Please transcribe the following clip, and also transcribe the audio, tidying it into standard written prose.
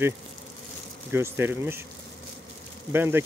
Gösterilmiş. Ben de.